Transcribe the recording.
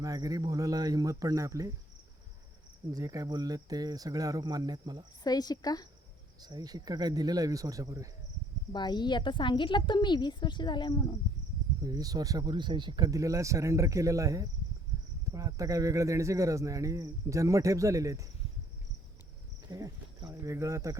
Agree बोलायला हिंमत पण नाही आपली. जे काय बोलले ते सगळे आरोप मान्य आहेत मला. सही शिक्का? सही शिक्का काय दिलेला आहे 20 वर्षापूर्वी. बाई, आता सांगितलं तुम्ही 20 वर्ष झालंय म्हणून. 20 वर्षापूर्वी सही शिक्का दिलेला आहे, सरेंडर केलेला आहे. त्यामुळे आता काय वेगळं देण्याची गरज नाही आणि जन्मठेप झालेली आहे ती. ठीक आहे, त्यामुळे वेगळं आता.